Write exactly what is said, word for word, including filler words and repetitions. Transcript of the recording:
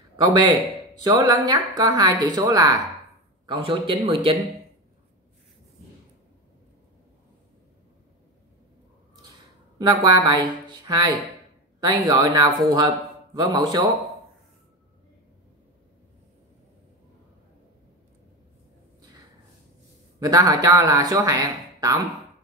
Câu B, số lớn nhất có hai chữ số là con số chín mươi chín. Nó qua bài hai, tên gọi nào phù hợp với mẫu số? Người ta họ cho là số hạng, tổng.